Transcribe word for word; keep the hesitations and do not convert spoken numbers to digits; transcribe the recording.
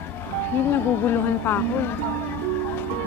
Neil, naguguluhan pa ako eh.